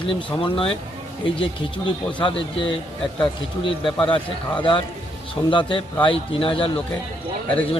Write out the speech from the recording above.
মুসলিম সমন্বয়ে এই যে খিচুড়ি প্রসাদের যে একটা খিচুড়ির ব্যাপার আছে, খাওয়া দাওয়ার সন্ধ্যাতে প্রায় 3000 লোকের অ্যারেঞ্জমেন্ট।